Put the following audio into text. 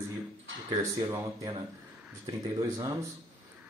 E o terceiro a uma pena de 32 anos.